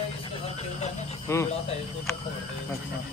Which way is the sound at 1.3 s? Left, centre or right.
Centre.